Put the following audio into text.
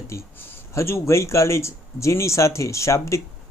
હતી. હજુ ગઈકાલે જ જેની સાથે શાબ્દિક.